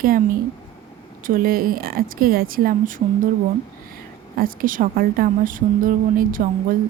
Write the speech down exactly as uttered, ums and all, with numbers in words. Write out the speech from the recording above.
আমি চলে আজকে গেছিলাম সুন্দরবন। আজকে সকালটা আমার সুন্দরবনের জঙ্গল।